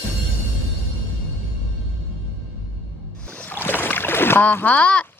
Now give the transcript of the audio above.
આહા.